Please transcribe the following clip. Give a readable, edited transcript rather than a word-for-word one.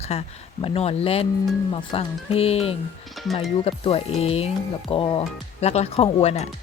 ค่ะ มานอนเล่นมาฟังเพลง มาอยู่กับตัวเอง แล้วก็หลักๆของอ้วนอะ